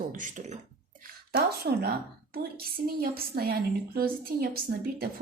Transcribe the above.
Oluşturuyor. Daha sonra bu ikisinin yapısına, yani nükleozitin yapısına bir de